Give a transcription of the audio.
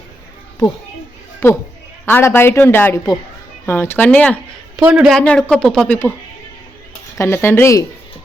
పో పో, ఆడ బయట ఉండు డాడీ పో. కన్నయ్య పో, నువ్వు డాడీని అడుక్కో పో, పాపి పో. కన్న తండ్రి.